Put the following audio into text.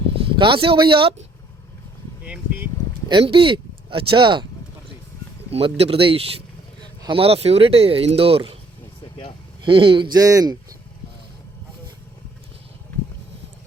कहाँ से हो भैया आप? एमपी. एमपी, अच्छा, मध्य प्रदेश. हमारा फेवरेट है इंदौर. क्या? उज्जैन.